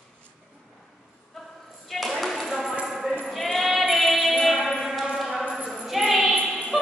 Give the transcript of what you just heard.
Jenny. Jenny. Jenny.